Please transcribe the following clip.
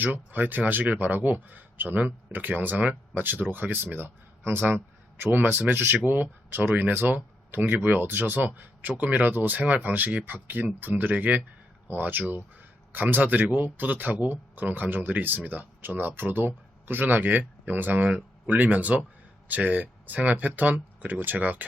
주 화이팅 하시길 바라고 저는 이렇게 영상을 마치도록 하겠습니다. 항상 좋은 말씀 해주시고 저로 인해서 동기부여 얻으셔서 조금이라도 생활 방식이 바뀐 분들에게 아주 감사드리고 뿌듯하고 그런 감정들이 있습니다. 저는 앞으로도 꾸준하게 영상을 올리면서 제 생활 패턴 그리고 제가